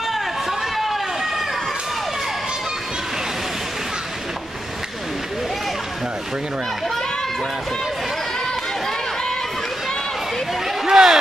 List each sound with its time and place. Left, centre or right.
0.1 s run: centre
10.9 s speech: centre